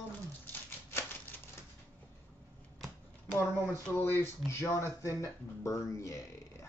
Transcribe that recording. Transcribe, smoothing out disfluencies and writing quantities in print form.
Modern Moments for the Leafs, Jonathan Bernier.